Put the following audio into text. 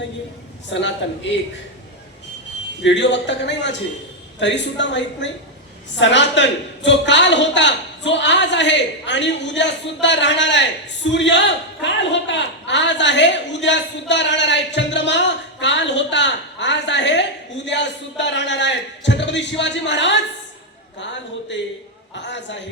नाहीये. सनातन एक. व्हिडिओ बघता का नाही माझे? तरी सुद्धा माहित नाही. सनातन जो काल होता, जो आज आहे आणि उद्या सुद्धा राहणार आहे. सूर्य काल होता, आज आहे, उद्या सुद्धा राहणार आहे. चंद्रमा काल होता, आज आहे, उद्या सुद्धा राहणार आहे. छत्रपती शिवाजी महाराज काल होते, आज आहे.